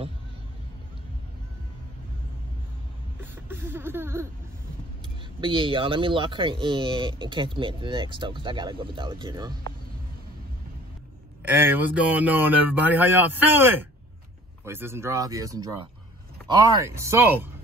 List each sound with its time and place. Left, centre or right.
3.2 s a sound: centre
5.4 s speech: centre
11.4 s speech: centre